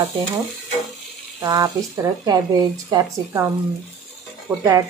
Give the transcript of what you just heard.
आते हो तो आप इस तरह cabbage, capsicum, potato.